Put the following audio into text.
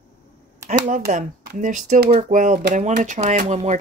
I love them, and they still work well, but I want to try them one more